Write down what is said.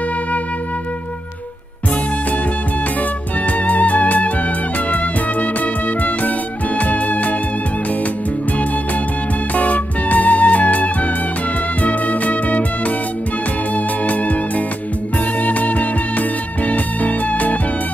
(no speech)